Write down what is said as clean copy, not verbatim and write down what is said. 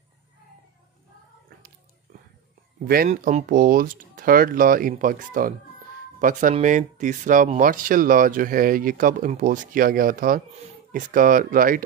When imposed third law in Pakistan? Pakistan में तीसरा martial law जो है ये कब इम्पोज किया गया था? इसका राइट।